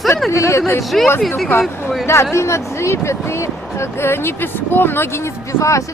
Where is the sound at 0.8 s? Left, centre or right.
Centre.